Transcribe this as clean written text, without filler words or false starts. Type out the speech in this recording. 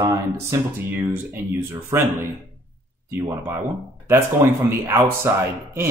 Simple to use and user-friendly. Do you want to buy one? That's going from the outside in.